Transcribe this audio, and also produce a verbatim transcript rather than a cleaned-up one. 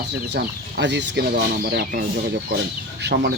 নিতে চান, আজ স্ক্রিনে দেওয়া নাম্বারে আপনারা যোগাযোগ করেন। সম্মানিত।